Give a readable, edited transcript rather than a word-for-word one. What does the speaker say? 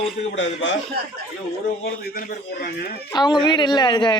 ஒத்துக்கப்படாதுப்பா. ஏன்னா ஒரு கோலத்துக்கு இத்தனை பேர் போடுறாங்க. அவங்க வீடு இல்லை அதுக்கு.